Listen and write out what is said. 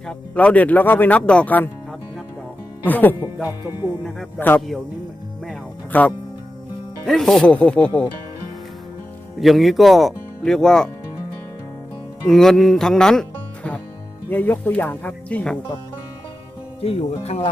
ครับ เราเด็ดแล้วก็ไปนับดอกกัน ครับนับดอกต้องดอกสมบูรณ์นะครับ ดอก ครับ เหี่ยวนี่ไม่เอาครับ ครับโอ้โหอย่างนี้ก็เรียกว่า เงินทั้งนั้น ครับเนี่ยยกตัวอย่างครับที่อยู่กับข้างล่าง